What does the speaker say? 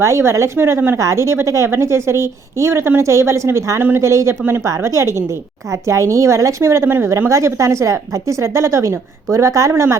ఈ వరలక్ష్మి వ్రతమునకు ఆదిదేవతగా ఎవరిని చేసిరి? ఈ వ్రతమును చేయవలసిన విధానమును తెలియజెప్పమని పార్వతి అడిగింది. కాత్యాయని, ఈ వరలక్ష్మి వ్రతమును వివరముగా చెబుతాను, భక్తి శ్రద్ధలతో విను. పూర్వకాలంలో మా